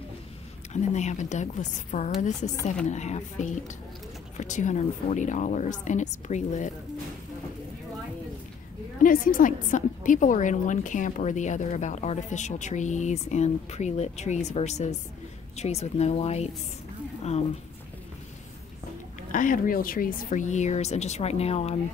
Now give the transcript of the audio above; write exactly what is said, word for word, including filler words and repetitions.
And then they have a Douglas fir. This is seven and a half feet for two hundred forty dollars, and it's pre-lit. And it seems like some people are in one camp or the other about artificial trees and pre-lit trees versus trees with no lights. Um, I had real trees for years, and just right now I'm